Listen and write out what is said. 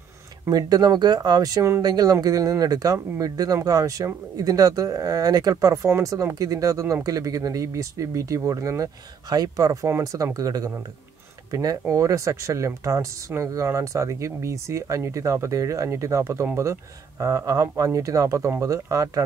Mid നമുക്ക് ആവശ്യമുണ്ടെങ്കിൽ നമുക്കിതിൽ നിന്ന് എടുക്കാം. മിഡ് നമുക്ക് ആവശ്യം ഇതിന്റെ അകത്ത് അതിനേക്കാൾ പെർഫോമൻസ് നമുക്ക് ഇതിന്റെ അകത്ത് നമുക്ക് ലഭിക്കുന്നുണ്ട്. ഈ BT ബോർഡിൽ നിന്ന് ഹൈ പെർഫോമൻസ് നമുക്ക് കിടക്കുന്നുണ്ട്. പിന്നെ ഓരോ സെക്ഷനിലും ട്രാൻസിസ്റ്റർ നിങ്ങൾക്ക് കാണാൻ സാധിക്കും. BC 547, 549, ആ 549 ആ.